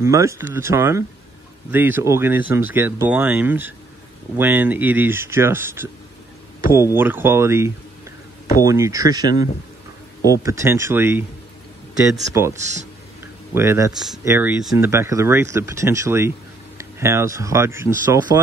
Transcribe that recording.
Most of the time, these organisms get blamed when it is just poor water quality, poor nutrition, or potentially dead spots, where that's areas in the back of the reef that potentially house hydrogen sulfide.